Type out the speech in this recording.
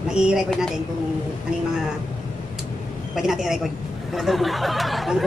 Mai-record natin kung ano yung mga pwede natin i-record. Kung